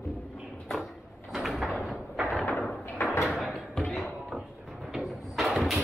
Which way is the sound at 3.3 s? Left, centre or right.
Centre.